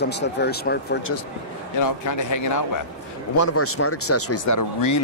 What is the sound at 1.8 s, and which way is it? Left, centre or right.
Speech, left.